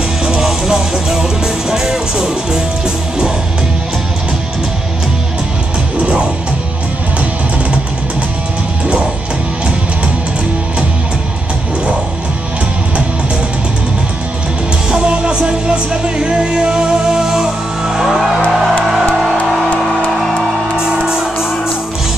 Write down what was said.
Come on, Los Angeles, let me hear you.